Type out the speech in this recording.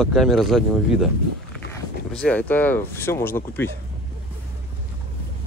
Камера заднего вида. Друзья, это все можно купить.